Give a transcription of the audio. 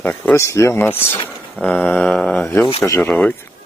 Так, ось є в нас гілка жировик.